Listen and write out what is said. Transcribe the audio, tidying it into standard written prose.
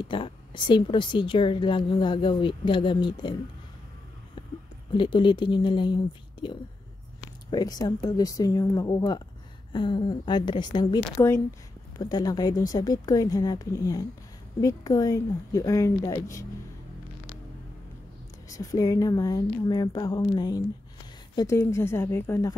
Same procedure lang yung gagamitin. Ulit-ulitin nyo na lang yung video. For example, gusto nyo makuha ang address ng Bitcoin, punta lang kayo dun sa Bitcoin, hanapin nyo yan. Bitcoin, you earn Doge. Sa Flare naman, meron pa akong 9. Ito yung sasabi ko, naka